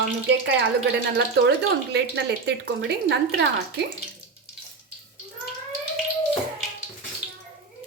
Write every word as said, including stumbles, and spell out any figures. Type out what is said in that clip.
ನುಗ್ಗೆಕಾಯಿ ಆಲೂಗಡ್ಡೆನೆಲ್ಲ ತೊಳೆದು ಒಂದು ಪ್ಲೇಟ್ನಲ್ಲಿ ಎತ್ತಿಟ್ಕೊಂಬಿಡಿ, ನಂತರ ಹಾಕಿ.